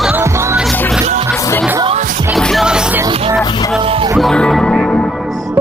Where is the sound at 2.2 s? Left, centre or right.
Centre.